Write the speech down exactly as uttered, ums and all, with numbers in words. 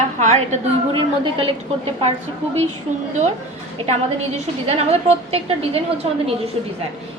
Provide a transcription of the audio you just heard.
হার, এটা দুই ভরির মধ্যে কালেক্ট করতে পারছি, খুবই সুন্দর। এটা আমাদের নিজস্ব ডিজাইন, আমাদের প্রত্যেকটা ডিজাইন হচ্ছে আমাদের নিজস্ব ডিজাইন।